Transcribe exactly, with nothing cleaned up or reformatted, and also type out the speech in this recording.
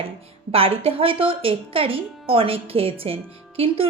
বাড়িতে হয়তো এগ কারি অনেক খেয়েছেন, কিন্তু।